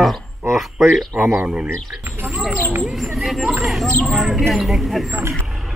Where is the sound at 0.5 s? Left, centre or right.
Centre.